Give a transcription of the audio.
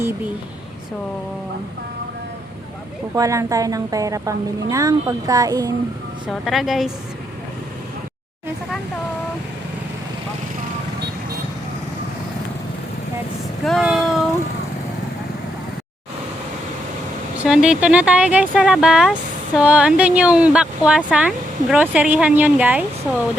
So, kukuha lang tayo ng pera pambili ng pagkain. So, tara guys. Sa kanto. Let's go! So, andito na tayo guys sa labas. So, andun yung bakwasan. Groceryhan yun guys. So,